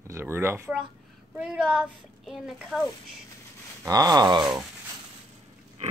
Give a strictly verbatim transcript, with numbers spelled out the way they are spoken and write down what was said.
Is it Rudolph? Rudolph and the coach. Oh.